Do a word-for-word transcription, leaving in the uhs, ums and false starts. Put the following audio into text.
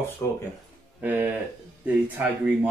Scorpion. Uh, the Tiger Green.